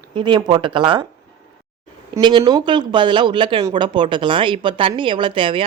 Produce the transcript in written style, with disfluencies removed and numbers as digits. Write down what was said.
இதையும் போட்டுக்கலாம். நீங்கள் நூக்கலுக்கு பதிலாக உருளைக்கிழங்கு கூட போட்டுக்கலாம். இப்போ தண்ணி எவ்வளோ தேவையோ.